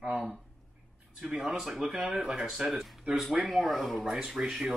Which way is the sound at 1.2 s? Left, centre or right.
Centre.